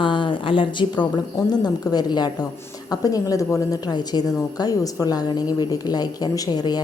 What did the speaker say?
Allergy problem ഒന്നും നമുക്ക് വരില്ല കേട്ടോ. അപ്പോൾ നിങ്ങളിതുപോലെ ഒന്ന് ട്രൈ ചെയ്ത് നോക്കുക. യൂസ്ഫുൾ ആകണമെങ്കിൽ വീഡിയോക്ക് ലൈക്ക് ചെയ്യാനും ഷെയർ ചെയ്യാനും.